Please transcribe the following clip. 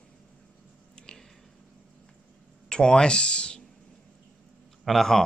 Twice and a half.